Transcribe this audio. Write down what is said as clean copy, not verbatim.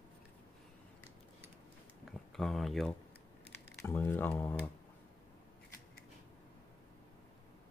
ก็ยก มือออก